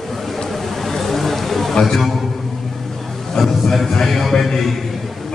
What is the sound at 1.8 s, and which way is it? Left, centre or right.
Speech, centre.